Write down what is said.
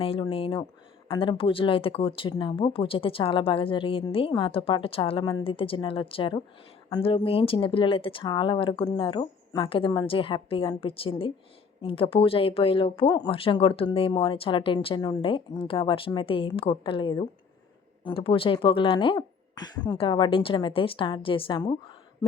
నేను అందరం పూజలో అయితే కూర్చున్నాము. పూజ అయితే చాలా బాగా జరిగింది. మాతో పాటు చాలామంది అయితే జనాలు వచ్చారు. అందులో మెయిన్ చిన్నపిల్లలు అయితే చాలా వరకు ఉన్నారు. మాకైతే మంచిగా హ్యాపీగా అనిపించింది. ఇంకా పూజ అయిపోయేలోపు వర్షం కొడుతుందేమో అని చాలా టెన్షన్ ఉండే. ఇంకా వర్షం అయితే ఏం కొట్టలేదు. ఇంకా పూజ అయిపోగానే ఇంకా వడ్డించడం అయితే స్టార్ట్ చేసాము.